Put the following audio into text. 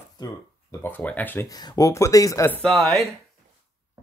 Threw the box away, actually. We'll put these aside.